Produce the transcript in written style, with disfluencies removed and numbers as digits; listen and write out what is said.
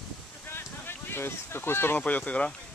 То есть в какую сторону пойдет игра?